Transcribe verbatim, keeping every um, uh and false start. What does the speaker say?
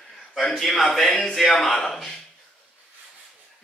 Beim Thema Wenn sehr malerisch.